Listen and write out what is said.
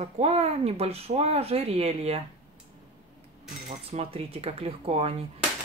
Такое небольшое ожерелье. Вот, смотрите, как легко они.